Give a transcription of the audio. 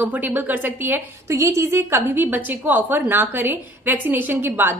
Uncomfortable कर सकती है। तो ये चीजें कभी भी बच्चे को ऑफर ना करें वैक्सीनेशन के बाद।